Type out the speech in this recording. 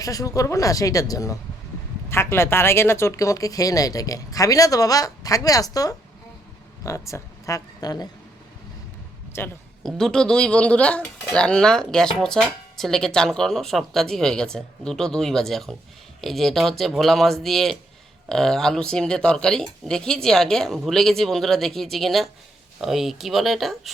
ব্যবসা শুরু করবো না, সেইটার জন্য থাকলে তার আগে না চটকে মটকে খেয়ে না এটাকে। খাবি না তো বাবা? থাকবে আজ তো? আচ্ছা থাক তাহলে, চলো। 2:02 বন্ধুরা, রান্না, গ্যাস মোছা, ছেলেকে চান করানো, সব কাজই হয়ে গেছে। 2:02 বাজে এখন। এই যে এটা হচ্ছে ভোলা মাছ দিয়ে আলু সিম দিয়ে তরকারি। দেখিয়েছি আগে, ভুলে গেছি বন্ধুরা দেখিয়েছি কিনা। ওই কি বলে এটা,